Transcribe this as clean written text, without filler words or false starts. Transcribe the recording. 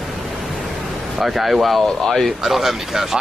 Okay, well, I don't have any cash.